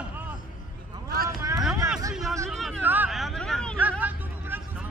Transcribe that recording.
Ayağıma basın ya, ne bileyim ya. Ayağına gel.